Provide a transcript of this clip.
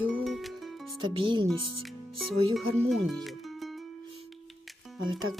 Стабільність, свою гармонію. Але так.